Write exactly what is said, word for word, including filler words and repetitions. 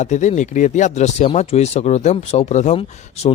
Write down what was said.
ખાતેથી નીકળી હતી. આપ દ્રશ્યમાં જોઈ શકો છો તેમ સૌપ્રથમ.